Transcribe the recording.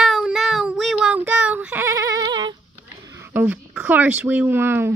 No, we won't go. Of course we won't.